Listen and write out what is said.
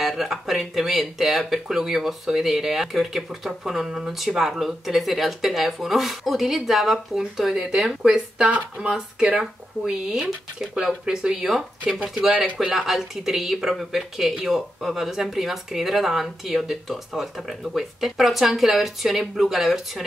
Apparentemente, per quello che io posso vedere, anche perché purtroppo non ci parlo tutte le sere al telefono. Utilizzava appunto, vedete, questa maschera qui, che è quella che ho preso io, che in particolare è quella al tea tree, proprio perché io vado sempre di maschere idratanti, ho detto stavolta prendo queste. Però c'è anche la versione blu, che è la versione